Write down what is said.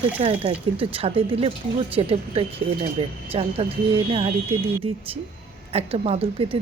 চায় না, কিন্তু ছাদে দিলে পুরো চেটে পুটে খেয়ে নেবে। চালটা ধুয়ে এনে হাঁড়িতে দিয়ে দিচ্ছি। একটা মাদুর পেতে।